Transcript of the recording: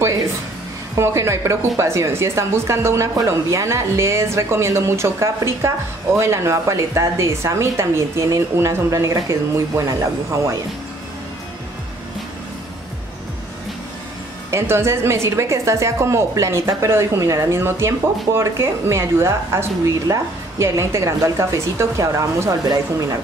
Pues como que no hay preocupación. Si están buscando una colombiana, les recomiendo mucho Caprica, o en la nueva paleta de Sami también tienen una sombra negra que es muy buena, la Blue Hawaiian. Entonces me sirve que esta sea como planita pero difuminar al mismo tiempo, porque me ayuda a subirla y a irla integrando al cafecito que ahora vamos a volver a difuminar.